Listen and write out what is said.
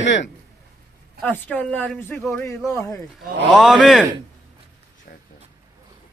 Əsgərlərimizi qoru ilahi. Amin.